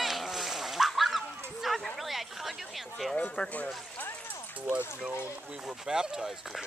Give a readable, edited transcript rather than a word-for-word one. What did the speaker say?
Stop it, really, I just want to do handstand. Cooper. Who I've known, we were baptized together.